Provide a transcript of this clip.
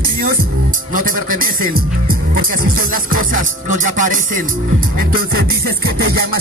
Míos no te pertenecen, porque así son las cosas, no ya aparecen. Entonces dices que te llamas.